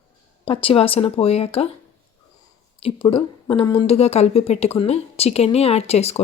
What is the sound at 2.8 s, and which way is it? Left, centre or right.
A woman's voice, centre.